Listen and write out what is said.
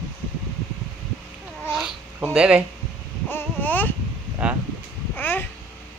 Không để đi. Hả?